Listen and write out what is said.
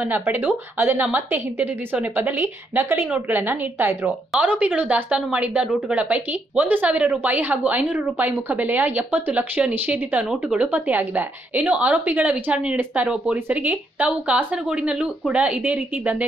ಪಡೆದು ಅದನ್ನ ಮತ್ತೆ ಹಿಂತಿರುಗಿಸೋ ನೆಪದಲ್ಲಿ ನಕಲಿ ನೋಟ್ಗಳನ್ನ ನೀಡ್ತಾ ಇದ್ರು. ಆರೋಪಿಗಳು ದಾಸ್ತಾನು ಮಾಡಿದ್ದ ನೋಟುಗಳ ಪೈಕಿ 1000 ರೂಪಾಯಿ ಹಾಗೂ 500 ರೂಪಾಯಿ ಮುಖಬೆಲೆಯ 70 ಲಕ್ಷ ನಿಷೇಧಿತ ನೋಟುಗಳು ಪತ್ತೆಯಾಗಿವೆ. ಇನ್ನು ಆರೋಪಿಗಳ ವಿಚಾರಣೆ ನಡೆಸ್ತಾ ಇರುವ ಪೊಲೀಸರಿಗೆ ತಾವು ಕಾಸರಗೋಡಿನಲ್ಲೂ ಕೂಡ ಇದೇ ರೀತಿ ದಂಧೆ